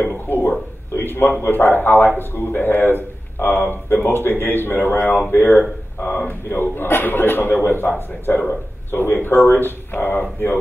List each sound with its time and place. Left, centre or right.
0.0 s speech: left
0.9 s a man's voice: left
6.5 s speech: left
8.9 s speech: left